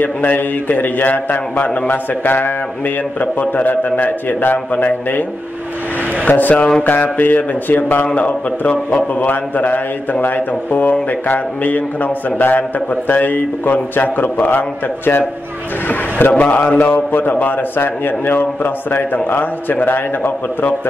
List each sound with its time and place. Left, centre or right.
0.0 s a man's voice: left
3.2 s a man's voice: left
6.2 s a man's voice: left
8.1 s a man's voice: left
15.9 s a man's voice: left